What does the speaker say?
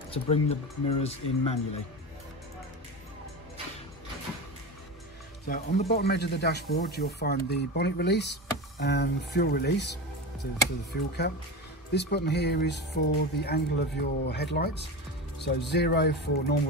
to bring the mirrors in manually. So on the bottom edge of the dashboard, you'll find the bonnet release and fuel release, so for the fuel cap. This button here is for the angle of your headlights. So 0 for normal.